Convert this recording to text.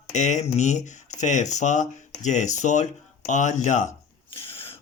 E, Mi, F, Fa, G, Sol, A, La.